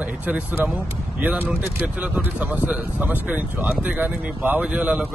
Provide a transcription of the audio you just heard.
హెచ్చరిస్తున్నాము. ఏదన్నా ఉంటే చర్చలతోటి సమస్య సంస్కరించు, అంతేగాని నీ భావజాలాలకు.